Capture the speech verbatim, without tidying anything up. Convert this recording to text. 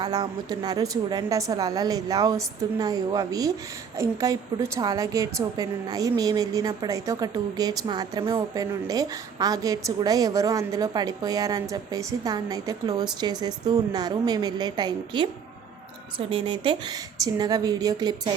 అమ్ముతున్నారు. చూడండి అసలు అలలు ఎలా వస్తున్నాయో అవి. ఇంకా ఇప్పుడు చాలా గేట్స్ ఓపెన్ ఉన్నాయి. మేము వెళ్ళినప్పుడు అయితే ఒక టూ గేట్స్ మాత్రమే ఓపెన్ ఉండే. ఆ గేట్స్ కూడా ఎవరో అందులో పడిపోయారని చెప్పేసి దాన్ని అయితే క్లోజ్ చేసేస్తూ ఉన్నారు మేము వెళ్ళే టైంకి. సో నేనైతే చిన్నగా వీడియో క్లిప్స్.